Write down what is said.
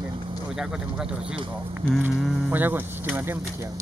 おじゃこでもかと集合。おじゃこシステムは全部違う。